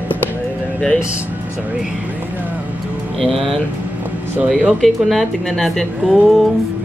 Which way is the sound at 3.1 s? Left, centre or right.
Centre.